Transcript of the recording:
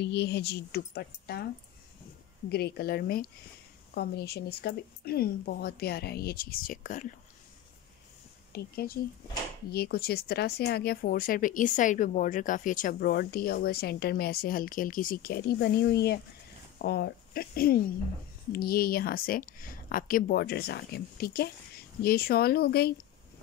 ये है जी दुपट्टा grey colour में, कॉम्बिनेशन इसका भी बहुत प्यारा है, ये चीज़ चेक कर लो। ठीक है जी, ये कुछ इस तरह से आ गया। फोर साइड पे, इस साइड पे बॉर्डर काफ़ी अच्छा ब्रॉड दिया हुआ है, सेंटर में ऐसे हल्की हल्की सी कैरी बनी हुई है और ये यहाँ से आपके बॉर्डर्स आ गए। ठीक है, ये शॉल हो गई।